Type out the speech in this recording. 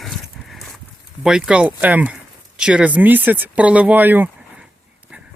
Байкал М через місяць проливаю.